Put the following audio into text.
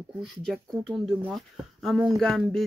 Je suis déjà contente de moi. Un manga, un BD.